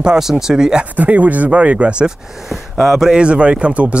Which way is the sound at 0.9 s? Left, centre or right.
Right.